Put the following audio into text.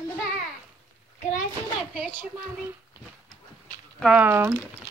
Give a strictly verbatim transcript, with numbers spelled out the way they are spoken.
In the back. Can I see my picture, Mommy? Um.